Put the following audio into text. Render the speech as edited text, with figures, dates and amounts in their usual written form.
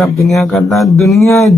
दुनिया करता है। दुनिया।